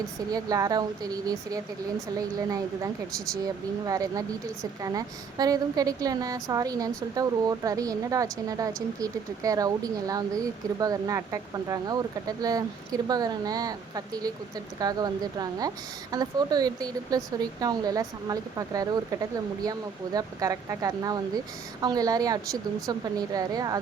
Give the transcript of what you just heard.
இது சரியாக கிளாராகவும் தெரியுது, சரியாக தெரியலன்னு சொல்ல, இல்லை நான் இதுதான் கிடச்சிச்சு அப்படின்னு. வேறு எதனா டீட்டெயில்ஸ் இருக்கானே, வேறு எதுவும் கிடைக்கலண்ணே, சாரிண்ணேன்னு சொல்லிட்டு அவர் ஓடுறாரு. என்னடா ஆச்சு என்னடா ஆச்சுன்னு கேட்டுட்ருக்க ரவுடிங்கெல்லாம் வந்து கிருபாகரனை அட்டாக் பண்ணுறாங்க. ஒரு கட்டத்தில் கிருபாகரனை கத்தியிலே குத்துறதுக்காக வந்துடுறாங்க. அந்த ஃபோட்டோ எடுத்து இடுப்பில் சொருகிட்டு அவங்களெல்லாம் சமாளிக்க பார்க்குறாரு. ஒரு கட்டத்தில் முடியாமல் போகுது. அப்போ கரெக்டாக கர்ணா வந்து அவங்க எல்லாரையும் அடிச்சு தும்சம் பண்ணிடுறாரு.